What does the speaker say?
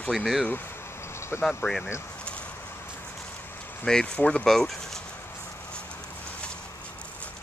New, but not brand new. Made for the boat.